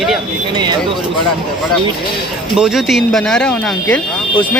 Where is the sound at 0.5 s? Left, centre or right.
Centre.